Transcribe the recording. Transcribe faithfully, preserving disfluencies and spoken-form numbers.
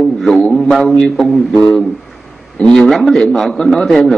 Ruộng, bao nhiêu công vườn, nhiều lắm. Thì ông nội có nói thêm là.